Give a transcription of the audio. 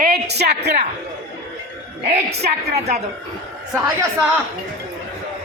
111, 111 Jadhav. सहा घ्या, सहा.